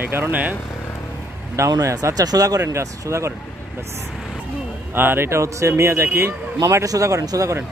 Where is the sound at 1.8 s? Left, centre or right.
Right.